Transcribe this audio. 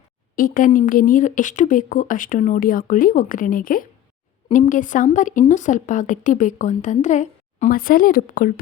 ಈಗ ನಿಮಗೆ ನೀರು ಎಷ್ಟು ಬೇಕು ಅಷ್ಟು ನೋಡಿ ಹಾಕೊಳ್ಳಿ ಒಗ್ಗರಣೆಗೆ. ನಿಮಗೆ ಸಾಂಬಾರು ಇನ್ನೂ ಸ್ವಲ್ಪ ಗಟ್ಟಿ ಬೇಕು ಅಂತಂದರೆ ಮಸಾಲೆ ರುಬ್ಕೊಳ್ಬೇಕು.